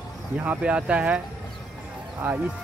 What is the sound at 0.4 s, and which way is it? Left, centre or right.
Speech, centre.